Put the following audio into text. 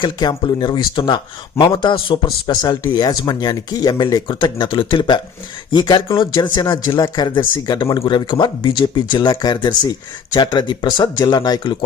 క్యాంపులు నిర్వహిస్తున్న Mamata super speciality యాజమాన్యానికి ఎమ్మెల్యే కృతజ్ఞతలు తెలిపారు. ఈ కార్యక్రమంలో జనసేన జిల్లా కార్యదర్శి గడ్డమనుగు రవికుమార్, బీజేపీ జిల్లా కార్యదర్శి చాట్రాది ప్రసాద్, జిల్లా నాయకులు.